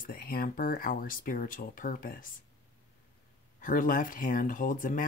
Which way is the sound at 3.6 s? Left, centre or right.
Left.